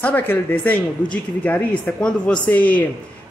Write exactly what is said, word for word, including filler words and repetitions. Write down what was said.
Sabe aquele desenho do Dick Vigarista? Quando você